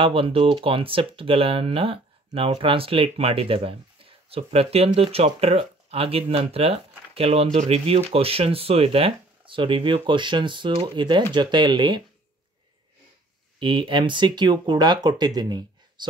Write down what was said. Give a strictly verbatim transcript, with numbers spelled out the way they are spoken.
ಒಂದು ಕಾನ್ಸೆಪ್ಟ್ಗಳನ್ನು ನಾವು ಟ್ರಾನ್ಸ್ಲೇಟ್ ಮಾಡಿದ್ದೇವೆ. ಸೊ ಪ್ರತಿಯೊಂದು ಚಾಪ್ಟರ್ ಆಗಿದ ನಂತರ ಕೆಲವೊಂದು ರಿವ್ಯೂ ಕ್ವಶನ್ಸು ಇದೆ. So review questions ಇದೆ, ಜೊತೆಯಲ್ಲಿ ಈ M C Q ಕೂಡ ಕೊಟ್ಟಿದ್ದೀನಿ. ಸೊ.